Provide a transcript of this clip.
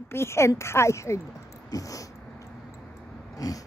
And tired.